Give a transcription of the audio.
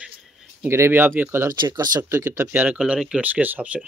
Grey भी आप ये कलर चेक कर सकते हो, कितना प्यारा कलर है किड्स के हिसाब से।